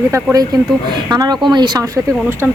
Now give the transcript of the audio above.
করেই কিন্তু নানা রকম এই সাংস্কৃতিক অনুষ্ঠান।